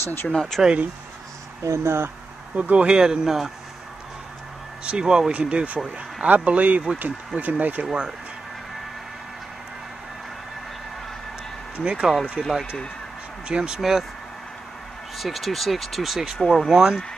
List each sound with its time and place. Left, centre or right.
0.0 s speech: left
0.6 s speech: centre
1.6 s speech: right
2.5 s speech: right
3.0 s speech: centre
4.8 s speech: centre; by 7.8 s right
7.8 s speech: centre
11.7 s speech: centre
12.1 s speech: centre
13.5 s speech: centre
15.1 s speech: centre
16.7 s speech: centre